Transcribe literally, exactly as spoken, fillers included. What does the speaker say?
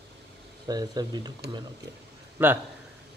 Saya save di dokumen, oke. Nah,